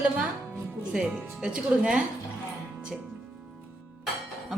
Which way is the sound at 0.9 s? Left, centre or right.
Centre.